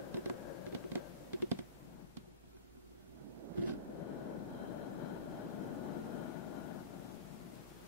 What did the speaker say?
(no speech)